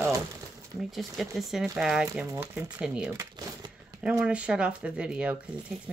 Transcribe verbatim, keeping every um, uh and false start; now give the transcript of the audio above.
Oh, let me just get this in a bag and we'll continue. I don't want to shut off the video 'cause it takes me